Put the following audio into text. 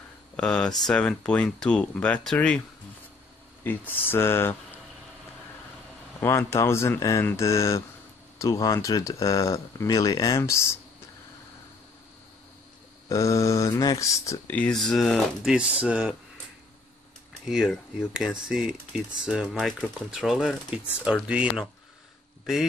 7.2 battery. It's 1200 milliamps. Next is this here. You can see it's a microcontroller. It's Arduino based.